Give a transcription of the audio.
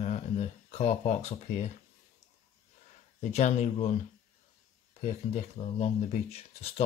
And the car parks up here, they generally run perpendicular along the beach to stop.